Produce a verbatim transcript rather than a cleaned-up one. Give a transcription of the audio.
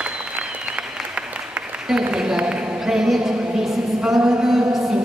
Техніка дев'ять, вісім з половиною, сім.